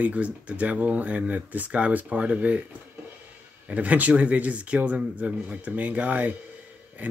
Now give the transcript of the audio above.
League was the devil and that this guy was part of it. And eventually they just killed him, the main guy. And